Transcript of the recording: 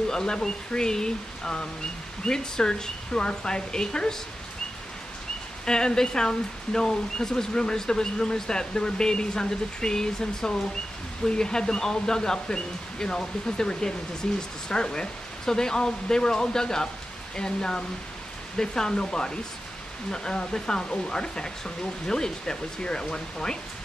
A level 3 grid search through our 5 acres. And they found no, because there was rumors that there were babies under the trees, and so we had them all dug up, and you know, because they were dead and diseased to start with. So they were all dug up, and they found no bodies. They found old artifacts from the old village that was here at one point.